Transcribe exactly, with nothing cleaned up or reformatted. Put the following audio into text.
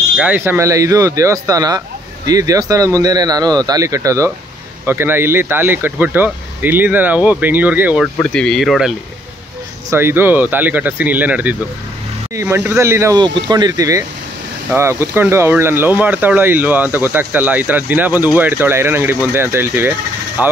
Guys, ಆಮೇಲೆ ಇದು ದೇವಸ್ಥಾನ. ಈ ದೇವಸ್ಥಾನದ ಮುಂದೆನೇ ನಾನು ತಾಲಿ ಕಟ್ಟೋದು, ಓಕೆನಾ? ಇಲ್ಲಿ ತಾಲಿ ಕಟ್ಬಿಟ್ಟು ಇಲ್ಲಿಂದ ನಾವು ಬೆಂಗಳೂರಿಗೆ ಹೊರಟ್ಬಿಡ್ತೀವಿ ಈ ರೋಡಲ್ಲಿ. ಸೊ ಇದು ತಾಲಿ ಕಟ್ಟೋ ಸೀನ್ ಇಲ್ಲೇ ನಡೆದಿದ್ದು. ಈ ಮಂಟಪದಲ್ಲಿ ನಾವು ಕುತ್ಕೊಂಡಿರ್ತೀವಿ. ಕುತ್ಕೊಂಡು ಅವಳು ನಾನು ಲವ್ ಮಾಡ್ತಾವಳ ಇಲ್ವಾ ಅಂತ ಗೊತ್ತಾಗ್ತಲ್ಲ, ಈ ಥರ ದಿನ ಬಂದು ಹೂವು ಇಡ್ತಾವಳೆ ಐರನ್ ಅಂಗಡಿ ಮುಂದೆ ಅಂತ ಹೇಳ್ತೀವಿ.